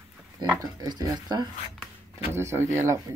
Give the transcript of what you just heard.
Esto ya está. Entonces ahorita ya